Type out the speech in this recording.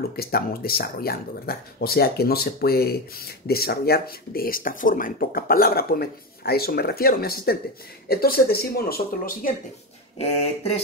Lo que estamos desarrollando, ¿verdad? O sea que no se puede desarrollar de esta forma. En poca palabra, pues a eso me refiero, mi asistente. Entonces decimos nosotros lo siguiente. 3.